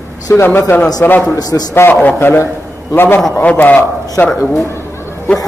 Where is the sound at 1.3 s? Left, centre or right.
Left.